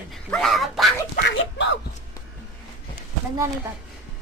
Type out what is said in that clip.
Wala, ang pangit-pangit mo! Nagnanay tat.